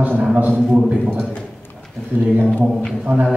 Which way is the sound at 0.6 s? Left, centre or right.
Centre.